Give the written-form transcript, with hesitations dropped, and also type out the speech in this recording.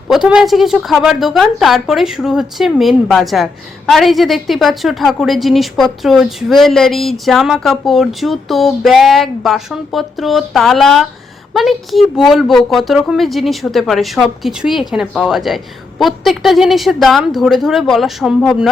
প্রথমে আছে কিছু খাবার দোকান, তারপরে শুরু হচ্ছে মেন বাজার। আর এই যে দেখতেই পাচ্ছ ঠাকুরের জিনিসপত্র, জুয়েলারি, জামা কাপড়, জুতো, ব্যাগ, বাসনপত্র, তালা, মানে কি বলবো কত রকমের জিনিস হতে পারে, সব কিছুই এখানে পাওয়া যায়। প্রত্যেকটা জিনিসের দাম ধরে ধরে বলা সম্ভব নয়।